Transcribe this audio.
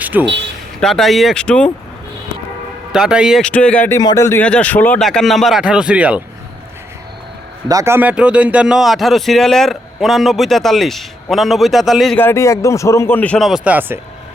2, Tata EX2, Tata EX2। এই গাড়িটি model 2016, ঢাকার নাম্বার, 18 সিরিয়াল, ঢাকা metro দন্তান্ন, 18 সিরিয়ালের, 8943, 8943। গাড়িটি একদম শোরুম কন্ডিশন অবস্থায় আছে।